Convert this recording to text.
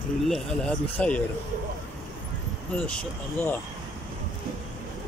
لله على هذا الخير، ما شاء الله.